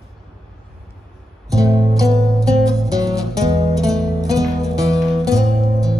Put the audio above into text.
(no speech)